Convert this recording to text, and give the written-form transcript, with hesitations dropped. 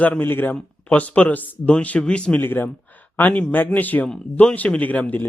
Milligram, phosphorus 220 milligram आणि magnesium 200 milligram दिले.